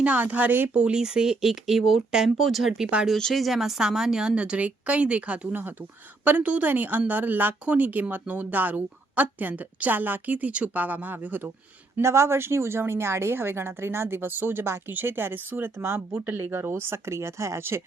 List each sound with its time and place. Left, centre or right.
0.0 s speech: centre
0.7 s a woman's voice: centre
11.9 s a woman's voice: right